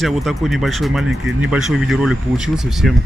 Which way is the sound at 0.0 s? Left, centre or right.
Centre.